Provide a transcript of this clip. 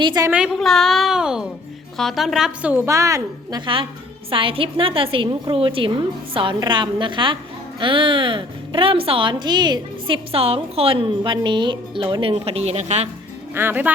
ดีใจไหมพวกเรา ขอต้อนรับสู่บ้านนะคะ สายทิพย์นาฏศิลป์ครูจิ๋มสอนรำนะคะ เริ่มสอนที่ 12 คนวันนี้โหลหนึ่งพอดีนะคะ บ๊ายบาย